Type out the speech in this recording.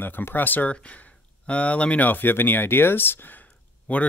The compressor. Let me know if you have any ideas. What are